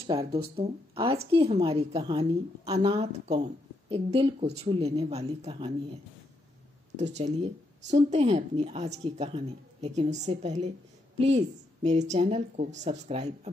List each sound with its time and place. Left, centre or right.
0.0 s speech: right
7.9 s speech: right